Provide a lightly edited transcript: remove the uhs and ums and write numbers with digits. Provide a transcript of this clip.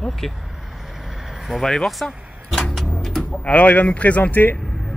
Ok. Bon, on va aller voir ça. Alors, il va nous présenter.